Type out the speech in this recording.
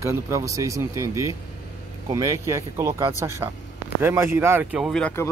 Para vocês entenderem como é que é colocada essa chapa. Já imaginaram que eu vou virar a câmera?